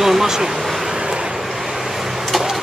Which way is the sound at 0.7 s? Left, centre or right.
Centre.